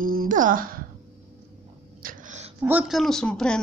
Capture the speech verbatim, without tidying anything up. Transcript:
Da. Văd că nu sunt prea.